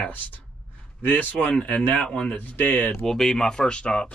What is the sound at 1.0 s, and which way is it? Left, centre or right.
Speech, left.